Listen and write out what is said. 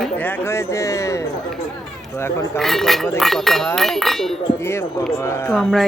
এক হয়েছে। তো এখন কাউন্ট করবো, দেখি কত হয়। এ বাবা! তো আমরা।